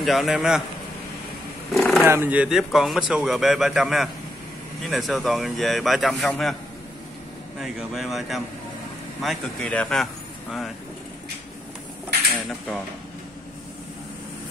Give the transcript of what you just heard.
Chào anh em nha. Hôm nay mình về tiếp con Mitsu GB 300 nha. Chiếc này sơ toàn về 300 không ha. Đây GB 300. Máy cực kỳ đẹp ha. Đây, nắp còn.